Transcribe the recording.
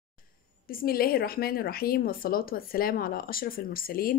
بسم الله الرحمن الرحيم، والصلاة والسلام على أشرف المرسلين.